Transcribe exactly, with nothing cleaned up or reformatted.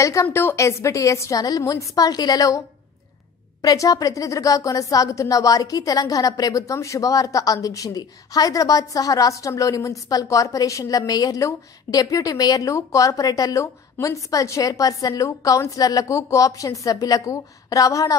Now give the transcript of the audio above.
Welcome to S B T S channel. మున్సిపాలిటీలలో ప్రజాప్రతినిధులుగా కొనసాగుతున్న వారికి తెలంగాణ ప్రభుత్వం శుభవార్త అందించింది. హైదరాబాద్ సహా రాష్ట్రంలోని మున్సిపల్ కార్పొరేషన్ల మేయర్లు, డిప్యూటీ మేయర్లు, కార్పొరేటర్లు, మున్సిపల్ చైర్పర్సన్లు, కౌన్సిలర్లకు, కోఆప్షన్ సభ్యులకు రవాణా.